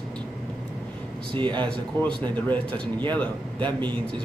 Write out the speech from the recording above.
See, as a coral snake, the red is touching the yellow. That means it's